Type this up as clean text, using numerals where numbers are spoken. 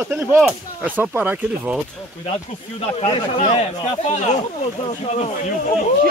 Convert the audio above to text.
Ele volta. É só parar que ele volta. Cuidado com o fio da casa aqui, é. Isso que eu ia falar. Em cima do fio.